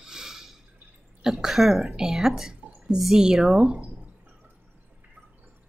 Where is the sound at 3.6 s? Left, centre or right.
Right.